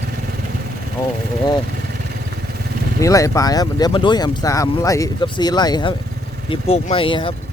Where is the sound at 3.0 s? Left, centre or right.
Centre.